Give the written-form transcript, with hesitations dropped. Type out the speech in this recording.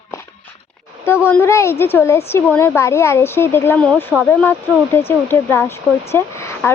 তো বন্ধুরা, এই যে চলে এসেছি বোনের বাড়ি, আর এসেই দেখলাম ও সবে মাত্র উঠেছে, উঠে ব্রাশ করছে। আর